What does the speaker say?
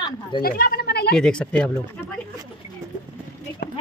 ये देख सकते हैं आप लोग।